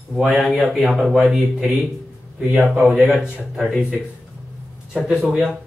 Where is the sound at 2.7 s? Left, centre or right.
Centre.